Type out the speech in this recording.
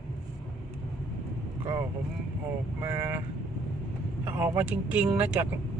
ก็ผมออกมา ถ้าออกมาจริง ๆ นะจาก